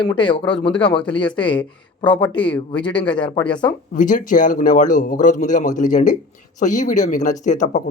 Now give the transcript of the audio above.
ఉంటే ఒకరోజు ముందుగా మాకు తెలియజేస్తే ప్రాపర్టీ విజిటింగ్ అయితే ఏర్పాటు చేస్తాం. విజిట్ చేయాలనుకునే వాళ్ళు ఒకరోజు ముందుగా మాకు తెలియజేయండి. సో ఈ వీడియో మీకు నచ్చితే తప్పకుండా.